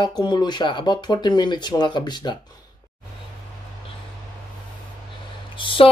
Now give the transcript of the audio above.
Kumulo siya. About 40 minutes mga kabisdak. So,